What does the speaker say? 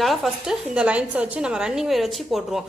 அதனால் ஃபஸ்ட்டு இந்த லைன்ஸை வச்சு நம்ம ரன்னிங் ஒயர் வச்சு போட்டுருவோம்.